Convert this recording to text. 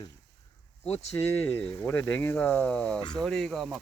꽃이 올해 냉해가 써리가 막.